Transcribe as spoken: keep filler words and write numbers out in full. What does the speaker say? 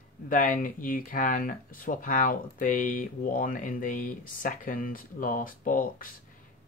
Then you can swap out the one in the second last box.